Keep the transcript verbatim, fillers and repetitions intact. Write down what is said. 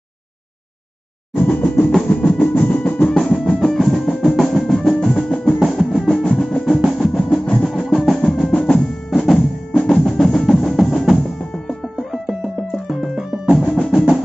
(no speech)